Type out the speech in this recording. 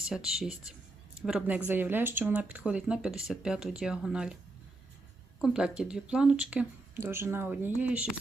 56. Виробник заявляє, що вона підходить на 55-ту діагональ. В комплекті дві планочки, довжина однієї.